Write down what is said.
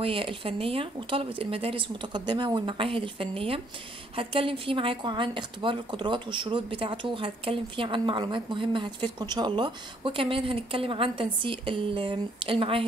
الفنية وطلبة المدارس المتقدمة والمعاهد الفنية. هتكلم فيه معاكم عن اختبار القدرات والشروط بتاعته، هتكلم فيه عن معلومات مهمة هتفيدكم إن شاء الله، وكمان هنتكلم عن تنسيق المعاهد.